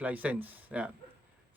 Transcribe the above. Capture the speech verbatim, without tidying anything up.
License. Ayan.